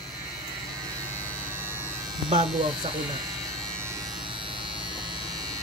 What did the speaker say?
Bago ang sakuna.